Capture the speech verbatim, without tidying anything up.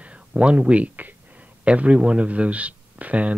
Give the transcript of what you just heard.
One week, every one of those fans.